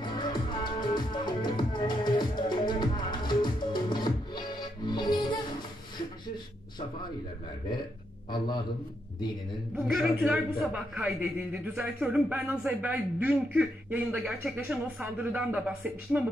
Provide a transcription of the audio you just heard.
Şüphesiz Safa ile Merve Allah'ın dininin Bu görüntüler bu sabah kaydedildi. Düzeltiyorum. Ben az evvel dünkü yayında gerçekleşen o saldırıdan da bahsetmiştim ama